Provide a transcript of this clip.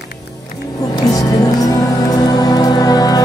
Tengo que esperar.